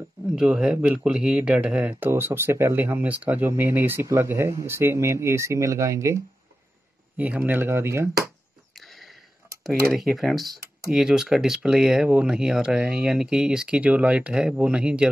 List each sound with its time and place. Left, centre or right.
0.4 s speech: centre; by 6.1 s right
7.2 s speech: right
8.7 s a sound: centre
9.6 s speech: centre